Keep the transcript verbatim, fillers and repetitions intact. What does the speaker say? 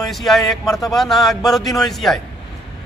ओवैसी आए एक मरतबा, ना अकबरुद्दीन ओवैसी आए।